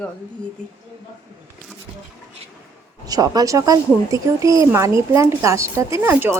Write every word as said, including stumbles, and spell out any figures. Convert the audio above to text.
জল দিয়ে দিই। সকাল সকাল ঘুম থেকে উঠে মানি প্ল্যান্ট গাছটাতে না জল।